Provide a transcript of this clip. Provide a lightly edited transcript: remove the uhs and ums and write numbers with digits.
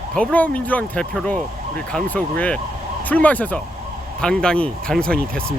더불어민주당 대표로 우리 강서구에 출마하셔서 당당히 당선이 됐습니다.